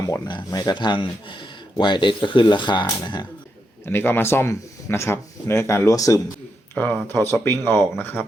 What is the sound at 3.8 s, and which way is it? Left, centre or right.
A man's voice, left.